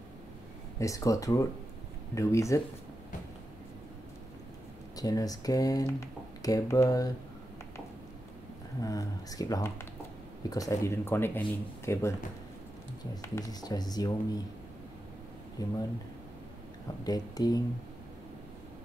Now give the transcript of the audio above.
Let's go through the wizard. Channel scan, cable, skip lah, because I didn't connect any cable. This is just Xiaomi. Human updating.